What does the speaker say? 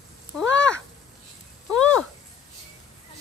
우와! 오!